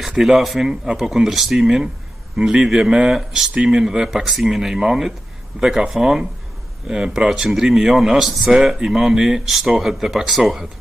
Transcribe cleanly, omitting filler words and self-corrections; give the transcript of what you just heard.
Ihtilafin apo kundërshtimin në lidhje me shtimin dhe pakësimin e imanit dhe ka thonë, pra qëndrimi jonë është se imani shtohet dhe pakësohet.